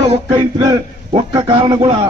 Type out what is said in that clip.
ఒక్క కారణం కూడా.